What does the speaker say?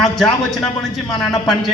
నాకు జాబ్ వచ్చినప్పటి నుంచి మా నాన్న పని.